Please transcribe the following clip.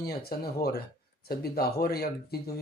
Ні, це не горе, це біда. Горе, як дідові.